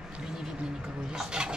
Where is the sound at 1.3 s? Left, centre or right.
Right.